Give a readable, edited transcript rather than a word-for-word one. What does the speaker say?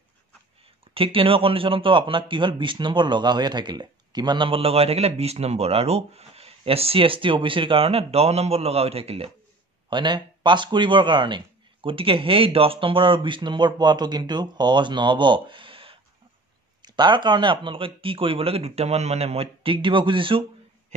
ঠিক তেনেকুৱা কণ্ডিশ্যনতো আপোনাক কি হ'ল, 20 নম্বৰ লগা হৈয়ে থাকিলে। কিমান নম্বৰ লগা হৈ থাকিলে? 20 নম্বৰ। আৰু SC, ST, OBCৰ কাৰণে 10 নম্বৰ লগা হৈ থাকিলে, হয়নে, পাছ কৰিবৰ কাৰণে। গতিকে সেই 10 নম্বৰ আৰু 20 নম্বৰ পোৱাটো কিন্তু সহজ নহ'ব। তাৰ কাৰণে আপোনালোকে কি কৰিব লাগে, দুটামান মানে মই ট্ৰিক দিব খুজিছোঁ।